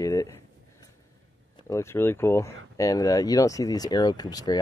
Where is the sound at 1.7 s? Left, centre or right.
Centre.